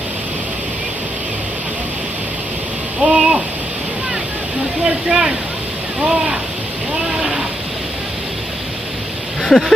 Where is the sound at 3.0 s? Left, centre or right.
Right.